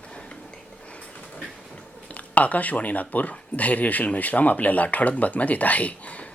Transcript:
आकाशवाणी नागपूर, धैर्यशील मेश्राम आपल्याला ठळक बातम्या देत आहे.